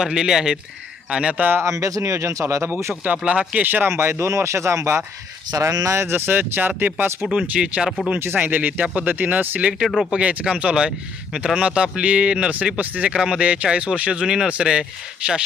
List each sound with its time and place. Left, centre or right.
0.0 s speech: centre
1.4 s speech: right
1.6 s speech: right
3.0 s speech: right
3.8 s speech: right
6.1 s speech: right
7.3 s speech: right
8.4 s speech: right
9.6 s speech: right
13.1 s speech: centre